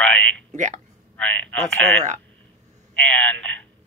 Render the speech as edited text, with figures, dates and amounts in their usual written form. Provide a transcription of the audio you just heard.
Right. Yeah. Right. That's where we're at. And